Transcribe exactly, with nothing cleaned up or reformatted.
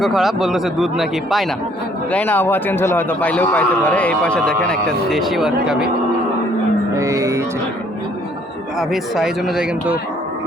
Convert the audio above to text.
খারাপ বলতেছে দুধ নাকি পায় না, তাই না? আবহাওয়া চেঞ্জ হলে হয়তো পাইলেও পাইতে পারে। এই পাশে দেখেন একটা দেশি গাভি, এই যে গাভীর সাইজ অনুযায়ী কিন্তু।